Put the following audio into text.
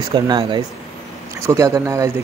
करना है गाइस। इसको क्या करना है गाइस, देखिए।